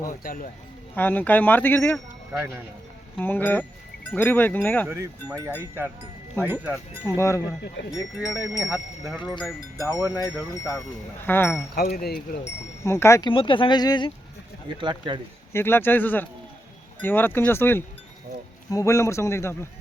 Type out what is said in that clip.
हो, चालू आहे. आणि काय मारते गिरते का? काय नाही ना. मग गरीब आहे एकदम, नाही का? गरीब, माझी आई चारते, बाई चारते. बरं बरं. एक वेळ मी हात धरलो नाही, दाव नाही धरून चारलो नाही. हां. खाऊ दे इकडं. मग काय किंमत काय सांगायची याची? 1,40,000. 1,40,000. व्यवहारात कमी जास्त होईल. हो. मोबाईल नंबर सांगून एकदा आपला.